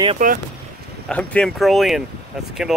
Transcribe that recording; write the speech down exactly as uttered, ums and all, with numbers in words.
Tampa. I'm Tim Crowley, and that's the Kendall.